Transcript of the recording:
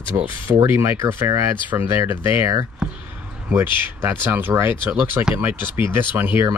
It's about 40 microfarads from there to there, which that sounds right. So it looks like it might just be this one here.